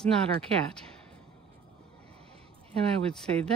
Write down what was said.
Not our cat. And I would say